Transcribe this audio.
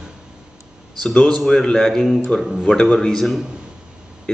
So those who were lagging for whatever reason,